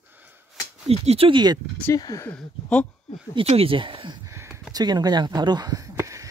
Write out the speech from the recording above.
이쪽이겠지? 어? 이쪽이지? 저기는 그냥 바로.